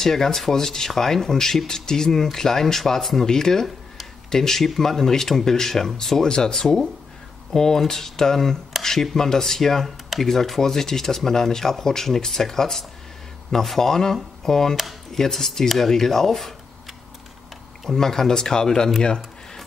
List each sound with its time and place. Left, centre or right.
0.0 s speech: centre
17.9 s speech: centre
19.0 s a sound: centre